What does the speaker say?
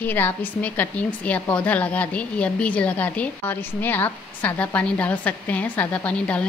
फिर आप इसमें कटिंग्स या पौधा लगा दें या बीज लगा दें और इसमें आप सादा पानी डाल सकते हैं। सादा पानी डालने।